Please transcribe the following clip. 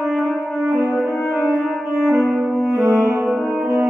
(no speech)